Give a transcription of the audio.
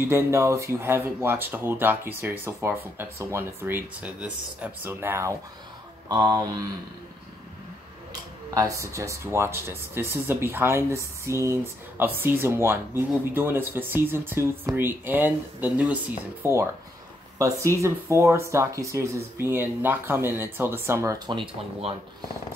You didn't know, if you haven't watched the whole docuseries so far from episode 1 to 3 to this episode now, I suggest you watch this. This is a behind the scenes of season 1. We will be doing this for season 2, 3, and the newest season 4. But season 4's docuseries is being not coming until the summer of 2021.